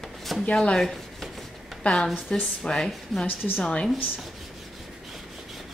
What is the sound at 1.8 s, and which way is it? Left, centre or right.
A woman's voice, left.